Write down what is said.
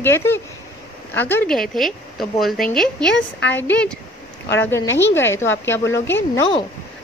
गए थे? अगर गए थे तो बोल देंगे yes I did, और अगर नहीं गए तो आप क्या बोलोगे? नो।